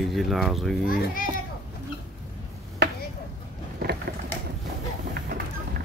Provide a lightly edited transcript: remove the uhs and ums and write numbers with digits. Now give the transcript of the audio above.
العظيم.